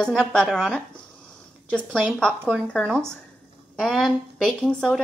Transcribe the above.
Doesn't have butter on it. Just plain popcorn kernels and baking soda.